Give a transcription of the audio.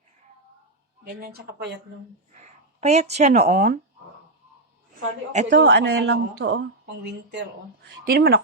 Ganyan siya kapayat nung. Payat siya noon. Ito, Sabi, oh, pwede pang ano lang to, oh. Pang winter, oh. Di naman ako.